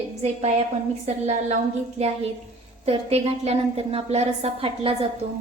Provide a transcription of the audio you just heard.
जे पाय आपण मिक्सरला लावून घेतले आहेत तर ते घातल्यानंतर ना आपला रस्सा फाटला जातो.